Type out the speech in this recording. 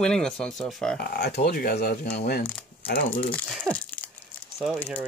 Winning this one so far. I told you guys I was going to win. I don't lose. So here we